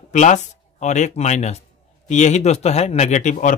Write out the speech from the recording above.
plus और एक minus, तो यही दोस्तों है नेगेटिव और